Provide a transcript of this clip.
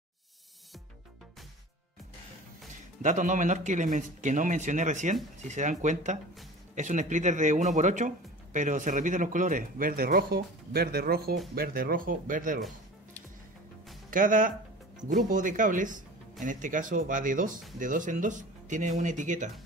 Dato no menor que no mencioné recién, si se dan cuenta, es un splitter de 1x8, pero se repiten los colores: verde, rojo, verde, rojo, verde, rojo, verde, rojo. Cada grupo de cables, en este caso va de 2, de 2 en 2, tiene una etiqueta.